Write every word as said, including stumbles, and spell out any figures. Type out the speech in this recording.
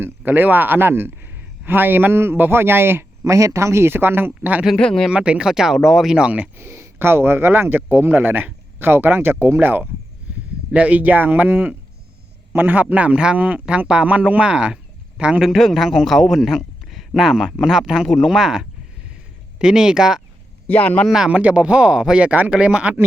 ก็เลยว่าอันนั้น ให้มันบ่พอใหญ่มาเฮ็ดทางพี่ซะก่อนทางทางเทิงๆนี่มันเป็นข้าวเจ้าดอพี่น้องเนี่ย ข้าวก็กำลังจะกลมแล้วล่ะนะข้าวกำลังจะกลมแล้ว แล้วอีกอย่างมัน มันหับน้ำทางทางป่ามันลงมาทางเทิงๆทางของเขาพุ่นทาง น้ำอ่ะมันหับทางพุ่นลงมา ทีนี้ก็ ย่านมันน้ำมันจะบ่พอพยาการก็เลยมาอัด